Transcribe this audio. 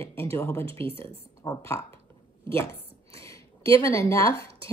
Into a whole bunch of pieces or pop. Yes. Given enough